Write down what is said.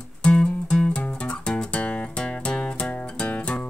(no speech)